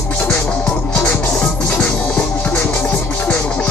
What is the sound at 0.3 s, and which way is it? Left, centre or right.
Music, centre.